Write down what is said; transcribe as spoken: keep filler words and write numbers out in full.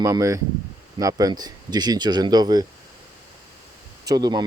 Mamy napęd dziesięciorzędowy. Z przodu mamy